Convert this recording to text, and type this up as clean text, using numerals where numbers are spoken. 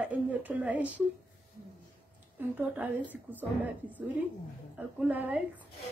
Enye tunaishi, mtoto hawezi kusoma vizuri, hakuna lights.